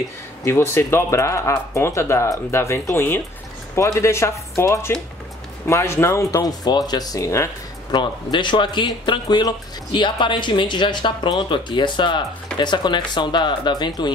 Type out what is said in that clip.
De você dobrar a ponta da ventoinha. Pode deixar forte, mas não tão forte assim, né? Pronto, deixou aqui tranquilo e aparentemente já está pronto aqui essa conexão da ventoinha.